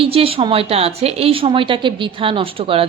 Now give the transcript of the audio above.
যে সময়টা আছে এই সময়টাকে বৃথা নষ্ট করা।